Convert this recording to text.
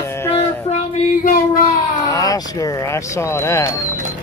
Oscar from Eagle Rock. Oscar, I saw that.